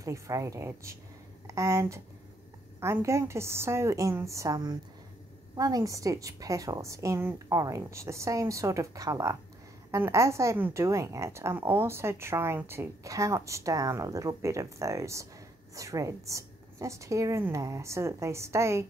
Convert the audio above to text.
Frayed edge, and I'm going to sew in some running stitch petals in orange, the same sort of color. And as I'm doing it, I'm also trying to couch down a little bit of those threads just here and there so that they stay.